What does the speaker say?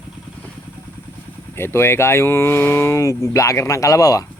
Ito eh ka yung vlogger ng Kalabaw ah.